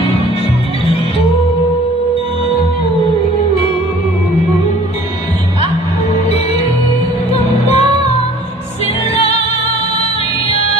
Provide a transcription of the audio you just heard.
At nandito na sila.